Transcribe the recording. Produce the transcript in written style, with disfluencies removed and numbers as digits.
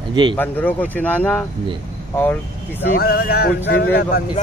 जी। बंदरों को चुनाना जी। और किसी कुछ में।